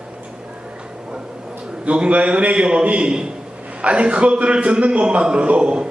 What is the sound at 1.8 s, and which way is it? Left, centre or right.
A man's voice, right.